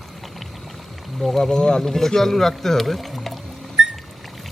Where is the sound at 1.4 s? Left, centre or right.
Left.